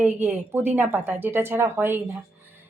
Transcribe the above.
পুদিনা পাতা, যেটা ছাড়া হয়ই না।